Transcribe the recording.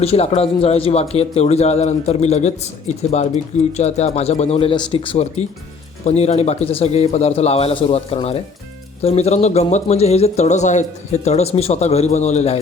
थोडीशी लाकडं अजून जळायची बाकी आहेत, तेवढी जळाल्यानंतर मी लगेच इथे बार्बिक्यूच्या त्या माझ्या बनवलेल्या स्टिक्सवरती पनीर आणि बाकीचे सगळे पदार्थ लावायला सुरुवात करणार आहे. तर मित्रांनो, गंमत म्हणजे हे जे तडस आहेत, हे तडस मी स्वतः घरी बनवलेले आहेत.